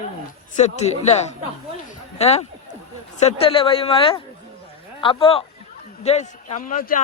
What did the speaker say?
Set അല്ലേ? സെറ്റല്ലേ പയ്യന്മാരെ? അപ്പോ നമ്മൾ.